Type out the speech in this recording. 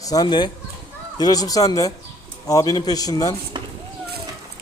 Sen de. Hiracım sen de. Abinin peşinden.